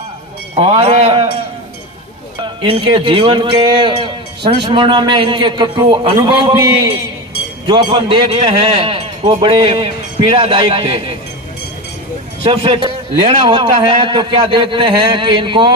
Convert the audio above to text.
और इनके जीवन के संस्मरणों में इनके कटु अनुभव भी जो अपन देखते हैं वो बड़े पीड़ादायक थे। सबसे लेना होता है तो क्या देखते हैं कि इनको।